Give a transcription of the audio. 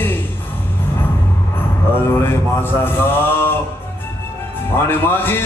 अजूनही माझा गाव आणि माझी.